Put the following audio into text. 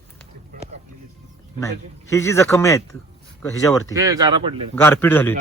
नाही, ही जी जखम आहेत ह्याच्यावरती हे गारा पडले. गारपीट झाली होती.